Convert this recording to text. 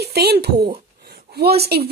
Fanpool was a